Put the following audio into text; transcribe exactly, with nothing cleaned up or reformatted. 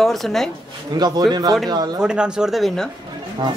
Overs ఉన్నాయి. ఇంకా fourteen fourteen fourteen runs కొడితే విన్.